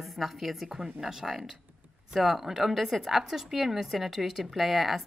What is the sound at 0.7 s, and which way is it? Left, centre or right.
Speech, right.